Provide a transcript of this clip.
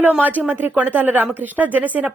మాజీ మంత్రి కొణతాల రామకృష్ణ జనసేన.